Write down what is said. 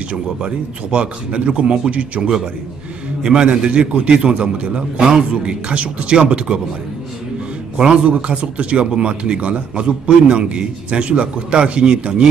བྱུང་དགོས་པ་རེད། ཚོགས་པ་ཁག་འདི་འདྲ་ཁོ་མང་པོ་ཅིག་བྱུང་དགོས་པ་རེད། ཡིན་པ་ན་འདི་འདྲའི་ཁོ་བལྟས་སོང་ཙམ་པོ་དེ་ལ་ཁོ་རང་ཚོ་གི་ཁ་ཕྱོགས་དེ་གཅིག་ཡང་འབུད་ཐུབ་དགོས་པ་མ་རེད། ཁོ་རང་ཚོ་གི་ཁ་ཕྱོགས་དེ་གཅིག་ཡང་འབུད་མ་ཐུབ་ནས་སྒང་ལ་ང་ཚོ་བོད་ནང་གི་བཙན་བྱོལ་ལ་ཁོ་ལྟ་ཤེས་མཁན་དང་ཉན།